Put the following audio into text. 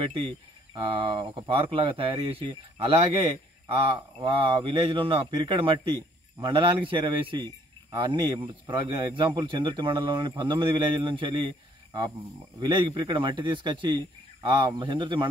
పెట్టి ఒక పార్క్ లాగా తయారు చేసి, అలాగే ఆ విలేజ్లో ఉన్న పిరికడ మట్టి మండలానికి చేరవేసి అన్ని, ఫర్ ఎగ్జాంపుల్ చందుర్తి మండలంలోని 19 విలేజ్ల నుంచి వెళ్ళి ఆ విలేజ్కి పిరికడ మట్టి తీసుకొచ్చి ఆ చందుర్తి.